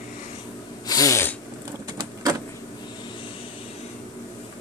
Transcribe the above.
(no speech)